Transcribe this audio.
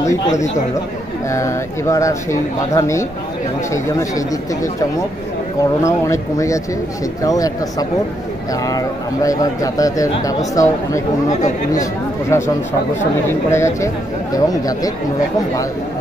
বন্ধই করে দিতে হলো। এবার আর সেই বাধা নেই এবং সেই জন্য সেই দিক থেকে চমক। করোনাও অনেক কমে গেছে, সেটাও একটা সাপোর্ট। আর আমরা এবার যাতায়াতের ব্যবস্থাও অনেক উন্নত, পুলিশ প্রশাসন সর্বস্ব মিটিং করে গেছে এবং যাতে কোনো রকম।